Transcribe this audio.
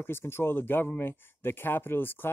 Workers control the government, the capitalist class.